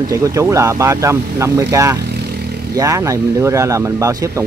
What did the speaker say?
Chị cô chú là 350k. Giá này mình đưa ra là mình bao ship toàn.